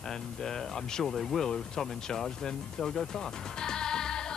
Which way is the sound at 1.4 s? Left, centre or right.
Centre.